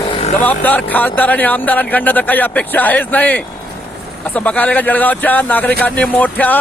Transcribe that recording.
जबाबदार खासदार आणि आमदारांकडनं तर काही अपेक्षा आहेच नाही, असं बघायला का जळगावच्या नागरिकांनी मोठ्या.